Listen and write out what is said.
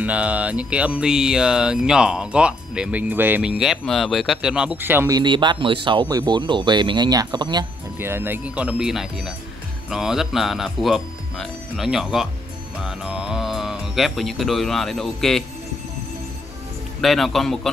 Những cái âm ly nhỏ gọn để mình về mình ghép với các cái loa bookshelf mini bass 16, 14 đổ về mình nghe nhạc các bác nhé. Thì lấy cái con âm ly này thì là nó rất là phù hợp. Đấy, nó nhỏ gọn mà nó ghép với những cái đôi loa đấy là ok. Đây là một con.